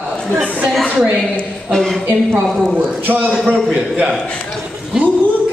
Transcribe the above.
With censoring of improper words. Child appropriate, yeah.